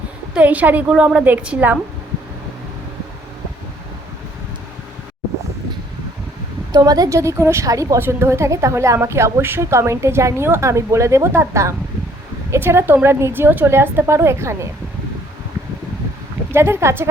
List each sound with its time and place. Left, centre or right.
0.3 s a woman's voice: centre
6.7 s a woman's voice: right
7.2 s a woman's voice: right
7.9 s a woman's voice: right
16.5 s a woman's voice: right